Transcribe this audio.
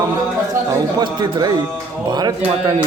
ઉપસ્થિત રહી ભારત માતાની.